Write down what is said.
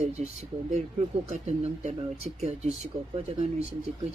주시고 늘 불꽃 같은 농대로 지켜주시고 꺼져가는 심지.